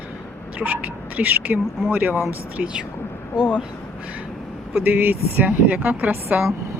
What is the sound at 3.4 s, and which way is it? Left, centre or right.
Speech, centre.